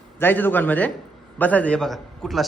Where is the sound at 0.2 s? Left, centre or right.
Centre.